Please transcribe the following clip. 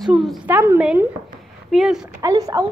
Zusammen, wie es alles